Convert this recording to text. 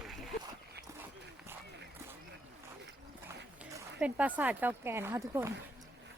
เป็นปราสาทเก่าแก่นะคะทุกคน